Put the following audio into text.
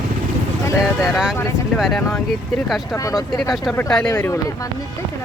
അതെ, റാങ്ക് ലിസ്റ്റിൽ വരണമെങ്കിൽ ഇത്തിരി കഷ്ടപ്പെടും, ഒത്തിരി കഷ്ടപ്പെട്ടാലേ വരുള്ളൂ. വന്നിട്ട് ചില.